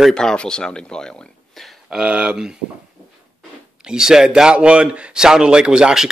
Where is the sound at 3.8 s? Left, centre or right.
Centre.